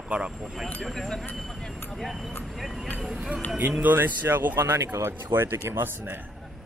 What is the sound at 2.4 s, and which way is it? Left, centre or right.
Vehicle, centre.